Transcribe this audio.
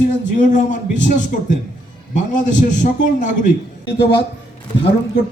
জিয়াউর রহমান বিশ্বাস করতেন বাংলাদেশের সকল নাগরিক ধারণ করতে।